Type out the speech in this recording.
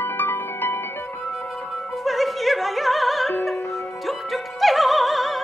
Well, here I am, duk duk.